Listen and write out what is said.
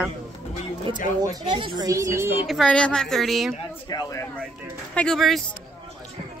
It's old. She's crazy. Friday at 5:30. Hi, Goobers.